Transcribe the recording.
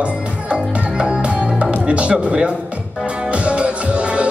И четвертый вариант.